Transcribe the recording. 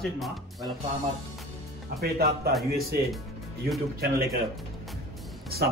සිටිනවා. ඔයාලා තාමත් අපේ තාත්තා USA YouTube channel එක.